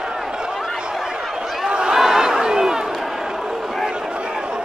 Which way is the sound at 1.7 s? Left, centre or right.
Right.